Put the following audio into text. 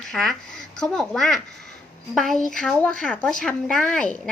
คะเขาบอกว่า ใบเขาอะค่ะก็ชำได้